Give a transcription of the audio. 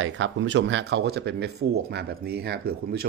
ครับคุณผู้ชมฮะเขาก็จะเป็นเม็ดฟูออกมาแบบนี้ฮะเผื่อคุณผู้ชม